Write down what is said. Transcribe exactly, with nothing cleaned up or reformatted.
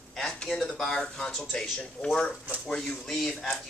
At the end of the buyer consultation or before you leave after